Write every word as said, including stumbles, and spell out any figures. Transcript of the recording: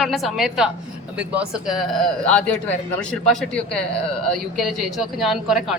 സമയത്താ big boss ഒക്കെ ആദ്യമായിട്ട് വരുന്നത്. നമ്മൾ ശില്പ ഷെട്ടിയൊക്കെ യു കെയിൽ ജയിച്ചതൊക്കെ ഞാൻ കുറെ.